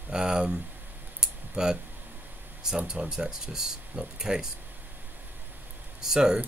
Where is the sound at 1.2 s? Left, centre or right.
Centre.